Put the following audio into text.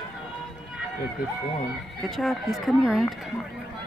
Good form. Good job. He's coming around. Come on.